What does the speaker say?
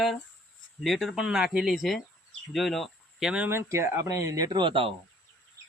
Letter પણ નાખેલી છે, જોઈ લો કેમેરામેન કે આપણે લેટર બતાવો.